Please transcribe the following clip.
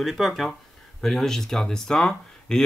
l'époque, hein, Valéry Giscard d'Estaing et